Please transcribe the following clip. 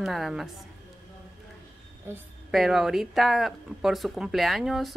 Nada más. Pero ahorita, por su cumpleaños,